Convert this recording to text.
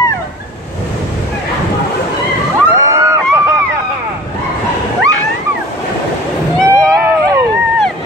Whoa!